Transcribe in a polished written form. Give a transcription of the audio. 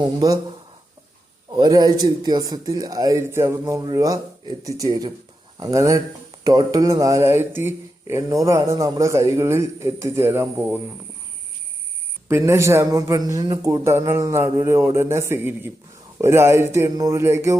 മുമ്പ് ഒരാഴ്ച വ്യത്യാസത്തിൽ 1600 രൂപ എത്തിച്ചേരും. അങ്ങനെ ടോട്ടൽ 4800 ആണ് നമ്മുടെ കൈകളിൽ എത്തിച്ചേരാൻ പോകുന്നത്. പിന്നെ ക്ഷേമ പെൻഷൻ കൂട്ടാനുള്ള നടപടി ഉടനെ സ്വീകരിക്കും. ഒരു 1800-ലേക്ക്.